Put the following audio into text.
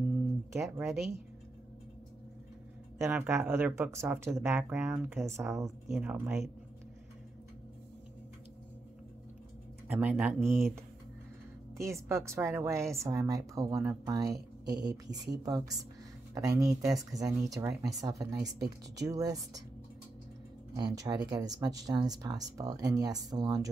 Get ready. Then I've got other books off to the background because I'll, you know, I might not need these books right away, so I might pull one of my AAPC books. But I need this because I need to write myself a nice big to-do list and try to get as much done as possible. And yes, the laundry.